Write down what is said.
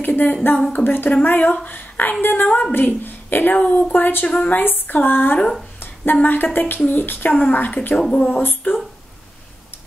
Aqui dá uma cobertura maior. Ainda não abri. Ele é o corretivo mais claro da marca Technic, que é uma marca que eu gosto.